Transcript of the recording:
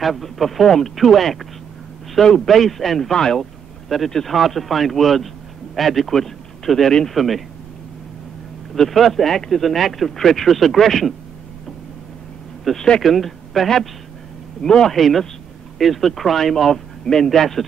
Have performed two acts so base and vile that it is hard to find words adequate to their infamy. The first act is an act of treacherous aggression. The second, perhaps more heinous, is the crime of mendacity.